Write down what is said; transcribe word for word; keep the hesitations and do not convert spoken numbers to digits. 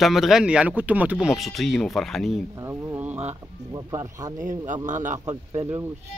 عم تغني يعني كنتوا ما تبقوا مبسوطين وفرحانين. وفرحانين وما ناخذ فلوس.